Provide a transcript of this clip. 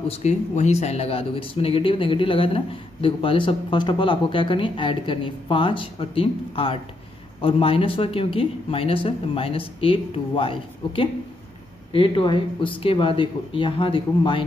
उसके वही साइन लगा दोगे, जिसमें नेगेटिव नेगेटिव लगा देना। देखो पहले सब first of all आपको क्या करनी है, ऐड करनी है, 5 और 3 8, और माइनस हुआ क्योंकि माइनस है तो minus 8y, okay 8y। उसके बाद देखो यहाँ देखो।